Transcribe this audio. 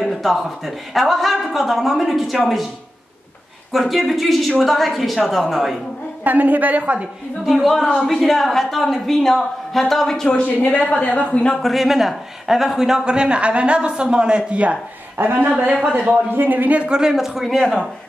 Taxiftin. Ewa her duka dana min û kiça min jî. Kurkê biçûk jî ji oda he kêşa danayê. Min hêberê xwe dî. Dîwara bigire heta nivîna heta bi koşê hêberê xwe dî eve xwîna kurê min e. Eve xwîna kurê min e. Eve ne bisilmanetî ye. Eve ne berê xwe dê balgihê nivînê kurê min dixwînê ha.